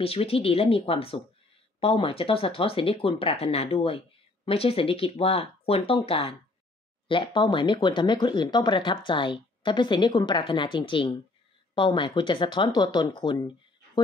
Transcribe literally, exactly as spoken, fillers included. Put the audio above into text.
มีชีวิตที่ดีและมีความสุข เป้าหมายจะต้องสะท้อนสิ่งที่คุณปรารถนาด้วย ไม่ใช่สิ่งที่คิดว่าควรต้องการ และเป้าหมายไม่ควรทำให้คนอื่นต้องประทับใจ แต่เป็นสิ่งที่คุณปรารถนาจริงๆ เป้าหมายคุณจะสะท้อนตัวตนคุณ